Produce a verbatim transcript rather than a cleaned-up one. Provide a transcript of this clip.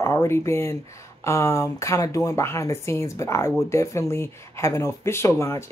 Already been um, kind of doing behind the scenes, but I will definitely have an official launch.